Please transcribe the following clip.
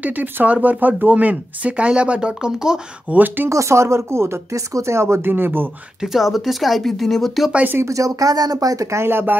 Server for domain से काइलाबा.com को होस्टिङको server को हो त, त्यसको चाहिँ अब दिने भयो, ठिक छ। अब त्यसको आइपी दिने भयो। त्यो पाइसकेपछि अब कहाँ जान पायो त? काइलाबा।